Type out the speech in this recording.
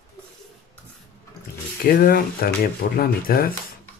Le queda también por la mitad.